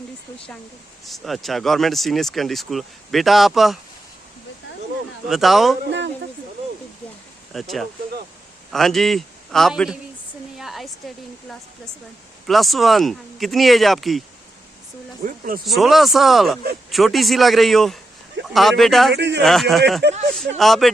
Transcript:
School Shangar. अच्छा, government senior secondary school. बेटा, आप बताओ। अच्छा, हाँ जी, आप बेटा? My name is Sneha. I study in class plus one. Plus one. कितनी एज है आपकी? 16। 16 साल, छोटी सी लग रही हो आप बेटा। आप बेटा?